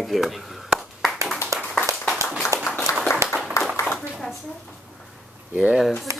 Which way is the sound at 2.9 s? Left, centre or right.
Left.